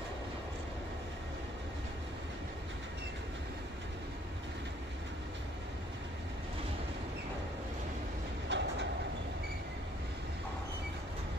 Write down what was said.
(no speech)